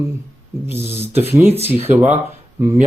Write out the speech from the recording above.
Z definicji chyba.